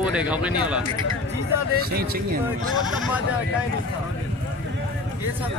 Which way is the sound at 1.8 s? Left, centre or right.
Right.